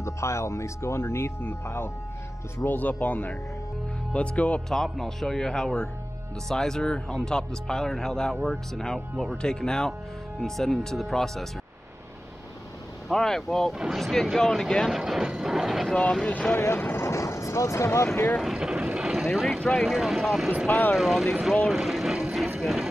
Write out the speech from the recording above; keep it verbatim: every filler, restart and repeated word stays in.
The pile, and these go underneath, and the pile just rolls up on there. Let's go up top and I'll show you how we're the sizer on top of this piler and how that works and how what we're taking out and sending to the processor. All right, well, we're just getting going again. So I'm gonna show you. The spuds come up here and they reach right here on top of this piler on these rollers. You can see spinning.